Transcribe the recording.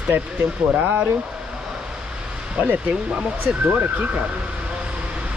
Step temporário. Olha, tem um amortecedor aqui, cara.